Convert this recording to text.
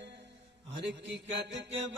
अरे की काट के।